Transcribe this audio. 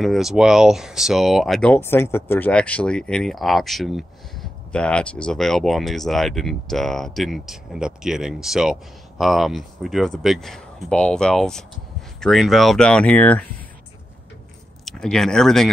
As well. So I don't think that there's actually any option that is available on these that I didn't end up getting. So we do have the big ball valve, drain valve down here. Again, everything